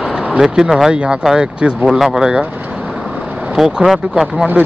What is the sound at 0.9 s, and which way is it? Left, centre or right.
Speech, right.